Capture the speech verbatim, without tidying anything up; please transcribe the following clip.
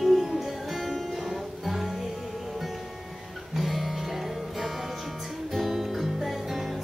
ยังเดินต่อไป แค่ได้คิดถึงก็เป็น